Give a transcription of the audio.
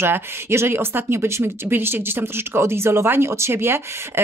Jeżeli ostatnio byliście gdzieś tam troszeczkę odizolowani od siebie,